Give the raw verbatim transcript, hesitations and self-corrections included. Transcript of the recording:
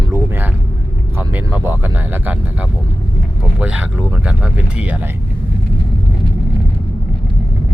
รู้ไหมฮะ คอมเมนต์มาบอกกันหน่อยแล้วกันนะครับผม ผมก็อยากรู้เหมือนกันว่าเป็นที่อะไร